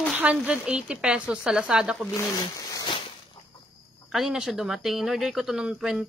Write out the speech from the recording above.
280 pesos sa Lazada ko binili. Kanina siya dumating. In-order ko to nung 20.